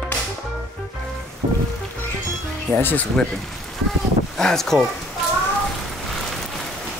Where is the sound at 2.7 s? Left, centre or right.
Left.